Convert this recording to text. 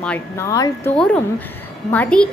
நாள்தோறும் மதி.